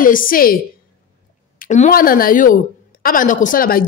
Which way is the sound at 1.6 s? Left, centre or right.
Left.